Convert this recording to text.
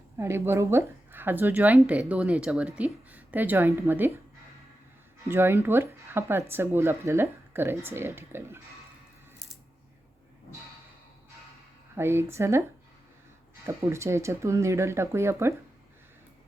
आणि बरोबर हा जो जॉईंट आहे दोन याच्यावरती, त्या जॉईंटवर हा 5चा गोल आपल्याला करायचा आहे या ठिकाणी. हा एक झाला. आता पुढच्या याच्यातून निडल टाकूया आपण.